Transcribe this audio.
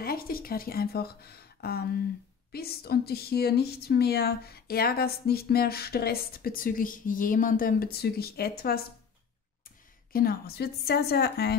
Leichtigkeit hier einfach bist und dich hier nicht mehr ärgerst, nicht mehr stresst bezüglich jemandem, bezüglich etwas. Genau, es wird sehr, sehr ein